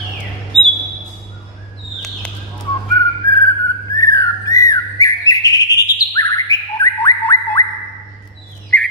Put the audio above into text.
(no speech)